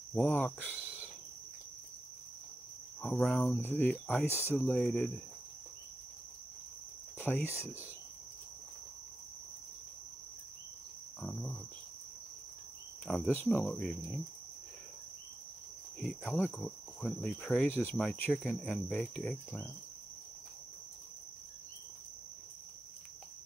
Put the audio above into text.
Walks around the isolated places on roads. On this mellow evening, he eloquently praises my chicken and baked eggplant.